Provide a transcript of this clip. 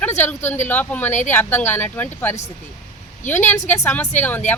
ఎక్కడ జరుగుతుంది లోపం అనేది అర్థం కానటువంటి పరిస్థితి. యూనియన్స్కే సమస్యగా ఉంది.